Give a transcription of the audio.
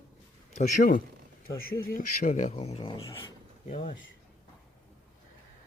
Taşıyor mu? Taşıyor ya. Dur şöyle yapalım o zaman. Yavaş.